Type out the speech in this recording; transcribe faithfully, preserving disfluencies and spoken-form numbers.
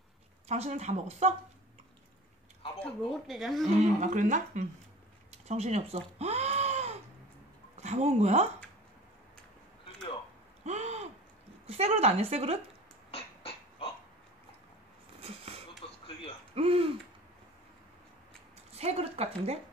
당신은 다 먹었어? 다 다 먹었어. 먹었대잖아. 음, 아 그랬나? 음. 정신이 없어. 다 먹은 거야? 클리어. 그 새 그릇 아니야, 새 그릇? 어? 이것도 클리어. 음, 새 그릇 같은데?